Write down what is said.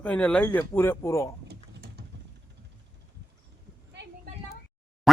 કહીને લઈ લે પૂરેપૂરો.